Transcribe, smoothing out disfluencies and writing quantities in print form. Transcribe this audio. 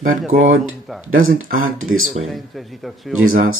But God doesn't act this way. Jesus